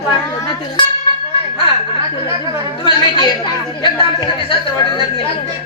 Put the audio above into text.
हा, तुम्हाला माहिती आहे, एकदा आपण कधी सासरवाडीला जात नाही.